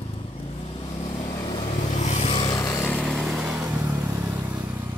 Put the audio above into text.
(no speech)